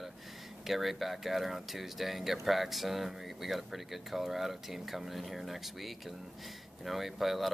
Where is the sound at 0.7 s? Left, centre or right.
Centre.